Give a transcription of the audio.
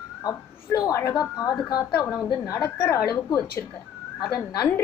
அவ்வளோ அழகா பாதுகாத்து அவனை வந்து நடக்கிற அளவுக்கு வச்சிருக்காரு. அதை நன்றி.